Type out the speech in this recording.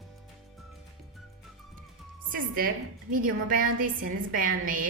Siz de videomu beğendiyseniz beğenmeyi,